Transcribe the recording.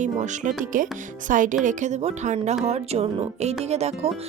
এই মশলাটিকে সাইডে রেখে দেবো ঠান্ডা হওয়ার জন্য। এইদিকে দেখো,